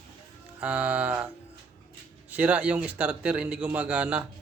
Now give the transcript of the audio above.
Sira yung starter, hindi gumagana.